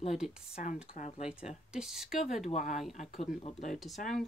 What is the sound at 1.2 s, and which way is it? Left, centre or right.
Speech, centre.